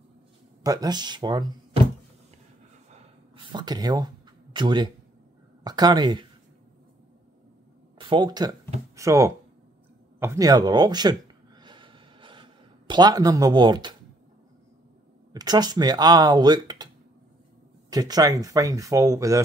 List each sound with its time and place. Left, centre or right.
0.7 s speech: centre
2.9 s a sound: right
5.6 s speech: centre
8.0 s speech: centre
11.6 s a sound: right
15.3 s speech: centre